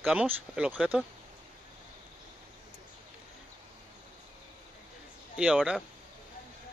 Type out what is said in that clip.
Acercamos el objeto y ahora.